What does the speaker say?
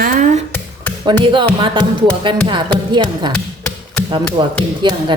วันนี้ก็มาตำถั่วกันค่ะ ตอนเที่ยงค่ะ ตำถั่วกินเที่ยงกัน